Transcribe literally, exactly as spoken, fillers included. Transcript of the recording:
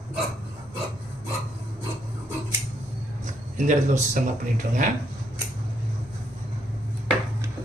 இந்த இடத்துல ஒரு சிசர் மார்க் பண்ணிட்டுருங்க.